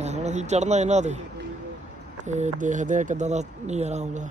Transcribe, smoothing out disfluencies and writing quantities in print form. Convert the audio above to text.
ہن اسیں چڑھنا ایہناں تے، تے دیکھدے آ کداں دا نظارہ آؤندا۔